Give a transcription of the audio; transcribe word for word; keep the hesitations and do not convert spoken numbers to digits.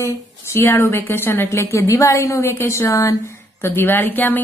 શિયાળુ વેકેશન એટલે કે દિવાળીનું વેકેશન. તો દિવાળી ક્યાં?